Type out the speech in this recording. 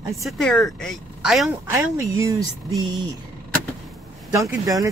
I sit there, I only use the Dunkin' Donuts.